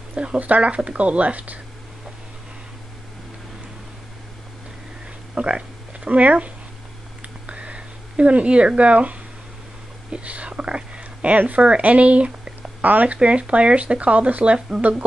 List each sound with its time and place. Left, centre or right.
0.1 s speech: right
5.3 s speech: right
7.2 s a sound: right
10.1 s speech: right